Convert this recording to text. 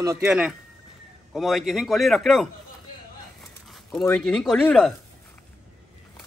No tiene como 25 libras, creo. Como 25 libras.